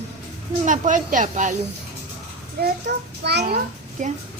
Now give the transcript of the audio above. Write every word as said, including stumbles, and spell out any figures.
માં પડતા પાલું. ક્યાં?